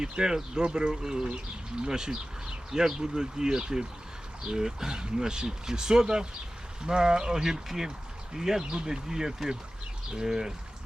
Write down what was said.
І те добре, значить, як буде діяти значить, сода на огірки, і як буде діяти.